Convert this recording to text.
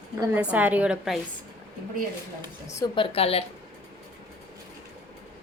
அந்த சாரியோட ப்ரைஸ். இப்படி எடுக்கலாம் sir. Super colour.